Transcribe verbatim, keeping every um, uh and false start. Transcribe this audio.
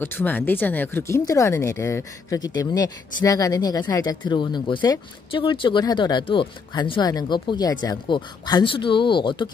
두면 안 되잖아요. 그렇게 힘들어하는 애를. 그렇기 때문에 지나가는 해가 살짝 들어오는 곳에 쭈글쭈글 하더라도 관수하는 거 포기하지 않고, 관수도 어떻게